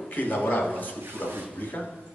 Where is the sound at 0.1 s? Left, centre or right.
Left.